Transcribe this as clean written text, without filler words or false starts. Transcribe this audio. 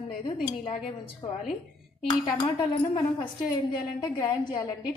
లేదు, దీన్ని ఇలాగే ఉంచుకోవాలి. ఈ టమాటాలను మనం ఫస్ట్ ఏం చేయాలంటే గ్రైండ్ చేయాలండి.